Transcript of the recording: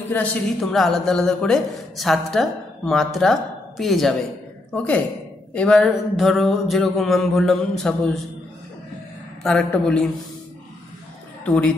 রাশিরই তোমরা আলাদা আলাদা করে 7টা মাত্রা পেয়ে যাবে। ওকে, এবার ধরো যেরকম আমি বললাম, সাপোজ আর একটা বলি, তড়িৎ।